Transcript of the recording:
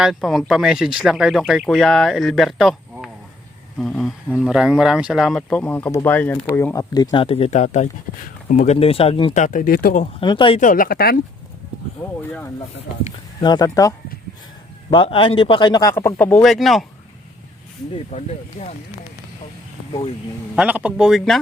Magpa-message lang kayo doon kay Kuya Alberto. Oo. Maraming maraming salamat po mga kababayan. Yan po yung update natin kay tatay. Maganda yung saging tatay dito. Oh. Ano tayo ito? Lakatan? Oo, yan, lakatan. Lakatan to? Ba, hindi pa kayo nakakapagpabuwig, no? Hindi pa, diyan, buwig na yun. Ah, nakapagbuwig na?